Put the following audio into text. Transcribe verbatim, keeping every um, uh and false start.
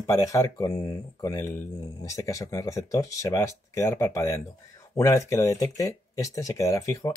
Emparejar con, con el, en este caso con el receptor, se va a quedar parpadeando. Una vez que lo detecte, este se quedará fijo.